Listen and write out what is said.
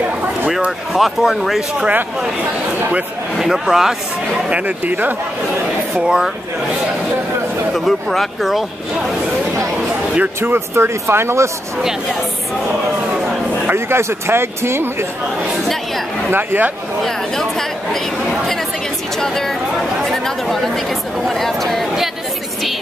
We are at Hawthorne Racetrack with Nibras and Adita for the Loop Rock Girl. You're 2 of 30 finalists? Yes. Are you guys a tag team? Not yet. Not yet? Yeah, they pin us against each other in another one. I think it's the one after. Yeah, the 16.